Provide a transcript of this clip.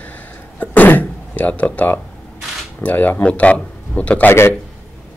Mutta kaiken.